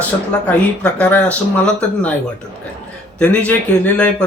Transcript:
अशातला काही प्रकार आहे असं मला तर नाही वाटत. काय त्यांनी जे केलेलं आहे.